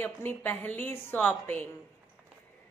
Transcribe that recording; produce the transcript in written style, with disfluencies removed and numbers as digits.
अपनी पहली शॉपिंग।